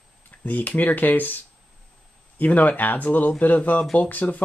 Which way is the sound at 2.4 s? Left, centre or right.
Left.